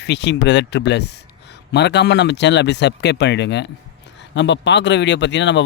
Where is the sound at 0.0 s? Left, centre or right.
Left.